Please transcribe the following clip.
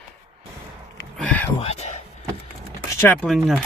От. Щеплення.